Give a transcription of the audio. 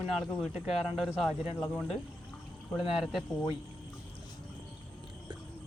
മുന്നേ ആൾക്ക് വീട്ടിൽ കയറേണ്ട ഒരു സാഹചര്യം ഉള്ളതുകൊണ്ട് പുള്ളി നേരത്തെ പോയി.